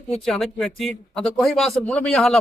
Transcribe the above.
பூச்சி அனுப்பி வச்சு அந்த குகைவாசல் முழுமையாக.